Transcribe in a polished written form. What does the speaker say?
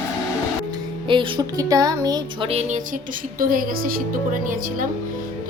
এই শুটকিটা আমি ঝরিয়ে নিয়েছি, একটু সিদ্ধ হয়ে গেছে, সিদ্ধ করে নিয়েছিলাম। তো